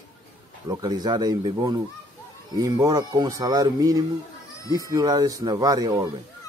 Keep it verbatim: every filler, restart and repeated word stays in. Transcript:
Localizada em Bebonuk, e embora com salário mínimo, dificuldades na várias ordem.